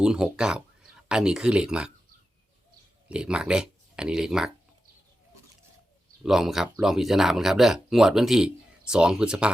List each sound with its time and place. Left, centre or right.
0.0 s speech: centre
3.1 s speech: centre
6.2 s speech: centre